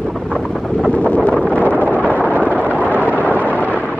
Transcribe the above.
(no speech)